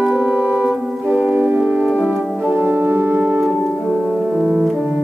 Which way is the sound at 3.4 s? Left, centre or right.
Centre.